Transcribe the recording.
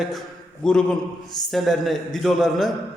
Grubun sitelerini, videolarını.